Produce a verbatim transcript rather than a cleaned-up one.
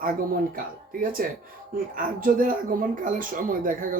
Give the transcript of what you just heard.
আগমনকাল, ঠিক আছে? আর্যদের আগমনকালের সময় দেখা গেল।